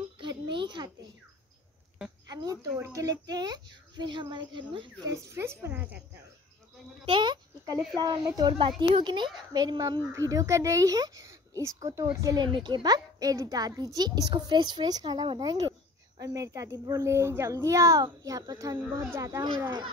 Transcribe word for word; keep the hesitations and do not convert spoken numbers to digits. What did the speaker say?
घर में ही खाते हैं। हम ये तोड़ के लेते हैं, फिर हमारे घर में फ्रेश फ्रेश बनाया जाता है। देखते हैं ये कॉलीफ्लावर मैं तोड़ पाती हूँ कि नहीं। मेरी मम्मी वीडियो कर रही है। इसको तोड़ के लेने के बाद मेरी दादी जी इसको फ्रेश फ्रेश खाना बनाएंगे। और मेरी दादी बोले जल्दी आओ, यहाँ पर ठंड बहुत ज़्यादा हो रहा है।